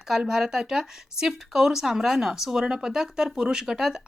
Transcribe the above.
काल भारताच्या सिफ्ट कौर सामरानं सुवर्णपदक तर पुरुष गटात.